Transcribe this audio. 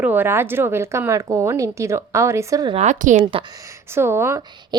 ರಾಜರು welcome ಮಾಡ್ಕೊಂಡು ನಿಂತಿದ್ರು. ಅವ್ರ ಹೆಸರು ರಾಖಿ ಅಂತ. ಸೊ.